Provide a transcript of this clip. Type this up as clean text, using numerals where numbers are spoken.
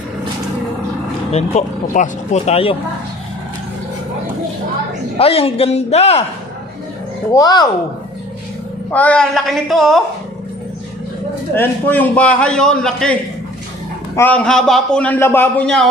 Ayan po, papasok po tayo. Ay, ang ganda! Wow! Ay, ang laki nito oh. Ayan po yung bahay oh, ang laki. Ang haba po ng lababo niya oh.